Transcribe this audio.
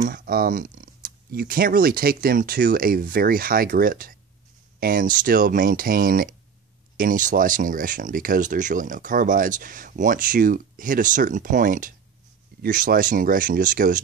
You can't really take them to a very high grit and still maintain any slicing aggression because there's really no carbides. Once you hit a certain point, your slicing aggression just goes